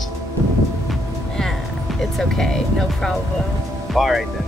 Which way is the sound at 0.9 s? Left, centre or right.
Centre.